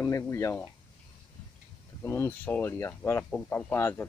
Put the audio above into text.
Um mergulhão, ó. Tá tomando sol ali, ó. Agora há pouco tava com a asa.